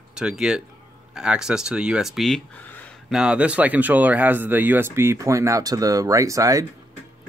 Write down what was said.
to get access to the USB. Now this flight controller has the USB pointing out to the right side.